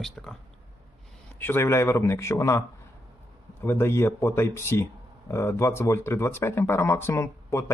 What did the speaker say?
Ось така. Що заявляє виробник? Що вона видає по Type-C 20 вольт 3,25 А максимум, по